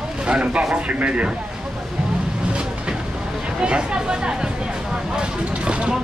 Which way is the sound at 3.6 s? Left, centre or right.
Right.